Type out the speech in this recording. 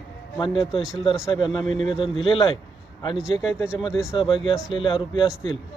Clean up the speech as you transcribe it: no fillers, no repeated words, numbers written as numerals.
मान्य तहसीलदार साहेब यांना मी निवेदन दिलेलं आहे आणि जे काही त्याच्यामध्ये सहभागी असलेले आरोपी असतील.